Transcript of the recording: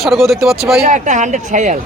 ষাঁড় গরু দেখতে পাচ্ছি ভাই। এটা একটা 100 সাইয়াল।